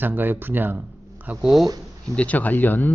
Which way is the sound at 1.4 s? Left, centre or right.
Centre.